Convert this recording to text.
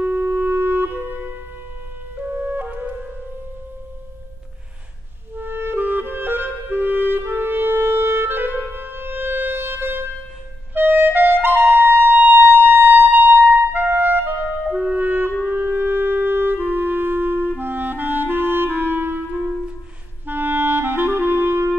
(no speech)